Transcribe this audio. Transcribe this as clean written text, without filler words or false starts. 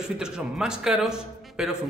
Filtros que son más caros, pero funcionan.